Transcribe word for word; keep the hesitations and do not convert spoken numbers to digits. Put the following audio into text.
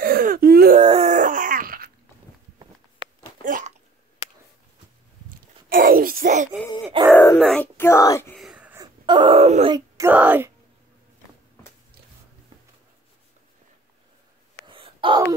I said, oh my god. Oh my god. Oh.